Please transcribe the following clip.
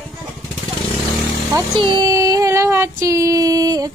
Hachi! Hello, Hachi!